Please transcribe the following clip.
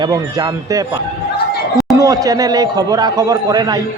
এবং জানতে পারে। কোনো চ্যানেলে খবরাখবর করে নাই।